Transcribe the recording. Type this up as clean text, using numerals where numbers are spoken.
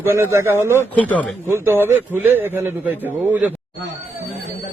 দোকানের জায়গা হলো খুলতে হবে, খুলতে হবে, খুলে এখানে ঢুকাইতে হবে। ওই যে।